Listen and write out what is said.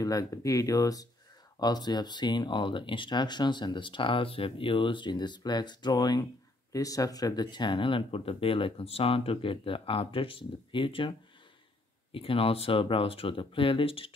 You like the videos. Also, you have seen all the instructions and the styles we have used in this flags drawing. Please subscribe the channel and put the bell icon on to get the updates in the future. You can also browse through the playlist.